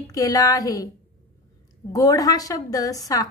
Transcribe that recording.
केला आहे. गोड हा शब्द.